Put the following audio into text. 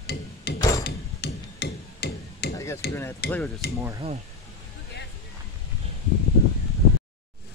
I guess we're gonna have to play with it some more, huh?